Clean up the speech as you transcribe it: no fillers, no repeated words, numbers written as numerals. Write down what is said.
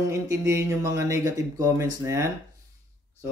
Intindihin yung mga negative comments na yan.